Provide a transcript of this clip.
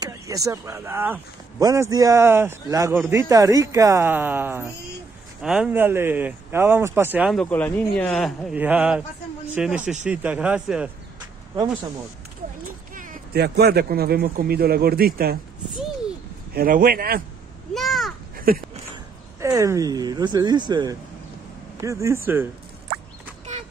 Calle cerrada. Buenos días, la gordita rica. Sí. Ándale, ya vamos paseando con la niña. Ya se necesita, gracias. Vamos, amor. ¿Te acuerdas cuando habíamos comido la gordita? Sí. ¿Era buena? No. Emi, no se dice. ¿Qué dice?